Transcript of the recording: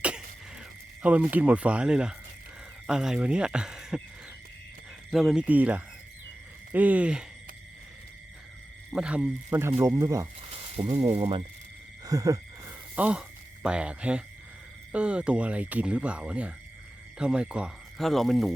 ทำไมมันกินหมดฝาเลยล่ะ อะไรวะเนี่ย แล้วมันไม่ตีล่ะ เอ๊ะ มันทำล้มหรือเปล่า ผมก็งงกับมัน อ๋อแปลกแฮะ เออ ตัวอะไรกินหรือเปล่าวะเนี่ย ทำไมก่อถ้าเราเป็นหนู